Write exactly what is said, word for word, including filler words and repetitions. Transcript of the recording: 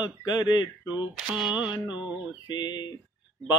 करे तूफानों से।